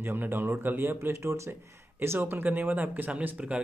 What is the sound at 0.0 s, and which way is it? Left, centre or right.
Speech, right.